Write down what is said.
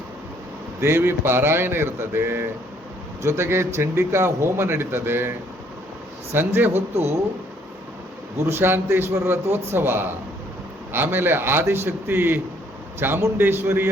ದೇವಿ ಪಾರಾಯಣ ಇರ್ತದೆ, ಜೊತೆಗೆ ಚಂಡಿಕಾ ಹೋಮ ನಡೀತದೆ. ಸಂಜೆ ಹೊತ್ತು ಗುರುಶಾಂತೇಶ್ವರ ರಥೋತ್ಸವ, ಆಮೇಲೆ ಆದಿಶಕ್ತಿ ಚಾಮುಂಡೇಶ್ವರಿಯ.